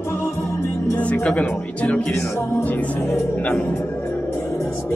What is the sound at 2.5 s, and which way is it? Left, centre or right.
Speech, left.